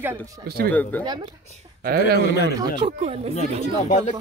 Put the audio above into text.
እስቲ አይ አይሆንም አይሆንም።